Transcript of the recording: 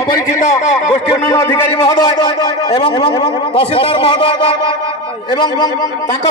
ପରିଚିତ ଗୋଷ୍ଠୀ ଉନ୍ନୟନ ଅଧିକାରୀ ମହୋଦୟ ଏବଂ ତହସିଲଦାର ମହୋଦୟ ଏବଂ ତାଙ୍କ।